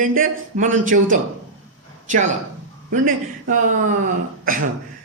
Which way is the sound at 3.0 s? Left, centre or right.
Right.